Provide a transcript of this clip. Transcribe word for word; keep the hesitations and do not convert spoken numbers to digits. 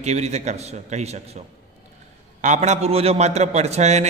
કેવી રીતે કરશો કહી શકશો? આપણા પૂર્વજો માત્ર પડછાયાને.